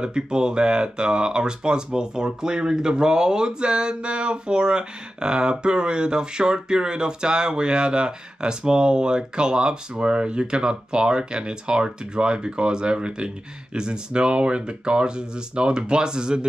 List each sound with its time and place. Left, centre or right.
0.0 s speech: right